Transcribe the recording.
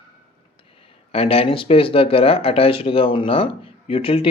And dining space దగ్గర అటాచ్డ్గా ఉన్న utility.